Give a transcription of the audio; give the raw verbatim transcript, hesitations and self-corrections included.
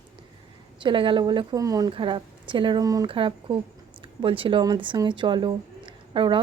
চলে গেল বলে খুব মন খারাপ, ছেলেরও মন খারাপ খুব, বলছিল আমাদের সঙ্গে চলো, আর ওরাও।